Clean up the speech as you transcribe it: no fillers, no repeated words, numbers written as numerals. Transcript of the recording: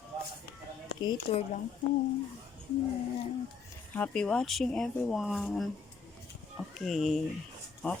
Okay, tour lang po. Yeah. Happy watching, everyone. Okay. Okay.